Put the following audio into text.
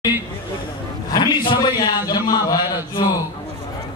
हामी सबै यहाँ जम्मा भएर जो।